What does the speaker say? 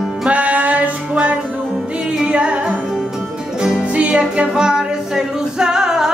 Mas quando um dia se acabar essa ilusão.